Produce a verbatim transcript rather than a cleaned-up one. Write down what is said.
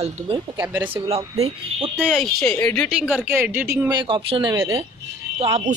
फालतू में कैमरे से व्लॉग नहीं उतने ऐसे एडिटिंग करके, एडिटिंग में एक ऑप्शन है मेरे, तो आप उस।